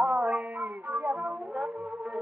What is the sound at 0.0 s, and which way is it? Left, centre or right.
Music, right.